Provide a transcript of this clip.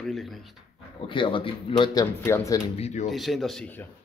Will ich nicht. Okay, aber die Leute am Fernsehen, im Video. Die sehen das sicher.